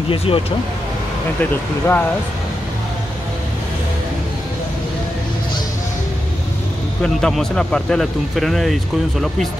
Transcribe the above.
18, 32 pulgadas. Preguntamos en la parte de la un freno de disco de un solo pistón.